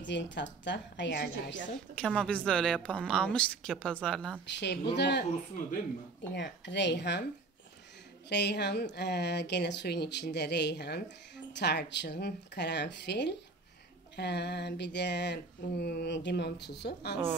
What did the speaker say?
Sevdiğin tatta ayarlarsın. Ama biz de öyle yapalım. Almıştık ya pazardan. Şey bu da Kurusunu değil mi? Ya, reyhan. Reyhan gene suyun içinde reyhan, tarçın, karanfil, bir de limon tuzu az.